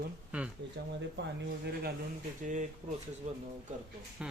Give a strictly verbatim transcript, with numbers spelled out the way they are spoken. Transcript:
हम्म. त्याच्यामध्ये पाणी वगैरे घालून त्याचे एक प्रोसेस बनव करतो. हम्म.